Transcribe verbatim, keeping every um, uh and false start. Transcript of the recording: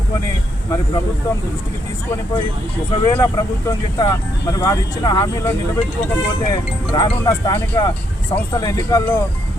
మరి ప్రభుత్వం దృష్టికి తీసుకొని పోయి, ఒకవేళ ప్రభుత్వం గిట్ట మరి వారు ఇచ్చిన హామీలను నిలబెట్టుకోకపోతే రానున్న స్థానిక సంస్థల ఎన్నికల్లో.